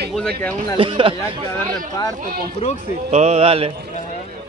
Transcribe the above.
Puse que una línea allá que a ver reparto con Fruxy. Oh, dale.